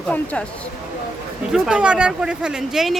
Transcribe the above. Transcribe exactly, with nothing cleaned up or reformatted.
পঞ্চাশ। দ্রুত অর্ডার করে ফেলেন যেই।